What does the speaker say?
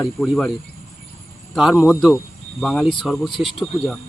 পরিবারের, তার মধ্যেও বাঙালির সর্বশ্রেষ্ঠ পূজা।